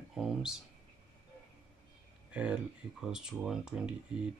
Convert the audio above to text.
Ohms, L equals to 128.